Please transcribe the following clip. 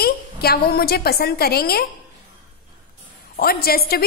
क्या वो मुझे पसंद करेंगे? और जस्ट भी।